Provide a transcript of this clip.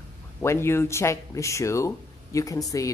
When you check the shoe, you can see.